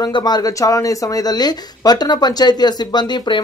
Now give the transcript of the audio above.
ಸುರಂಗ ಮಾರ್ಗ ಚಾಲನೆ ಸಮಯದಲ್ಲಿ ಪಟ್ಟಣ ಪಂಚಾಯಿತಿಯ ಸಿಬ್ಬಂದಿ ಪ್ರೇಮ.